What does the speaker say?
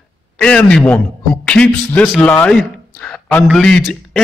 Anyone who keeps this lie and leads